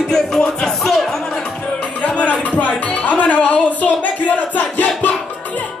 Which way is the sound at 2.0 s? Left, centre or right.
Left.